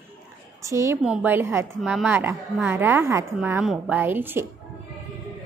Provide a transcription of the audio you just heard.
છે મોબાઈલ હાથમાં મારા, મારા હાથમાં મોબાઈલ છે.